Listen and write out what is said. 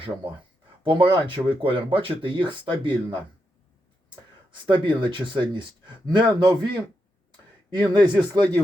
Помаранчевий колір, бачите, їх стабільна. Стабільна чисельність. Не нові і не зі складів.